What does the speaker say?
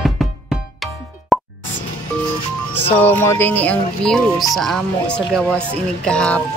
So, mao din ni ang view sa amo sa gawas inig kahapon.